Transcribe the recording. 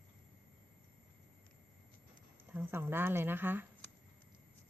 ทั้งสองด้านเลยนะคะ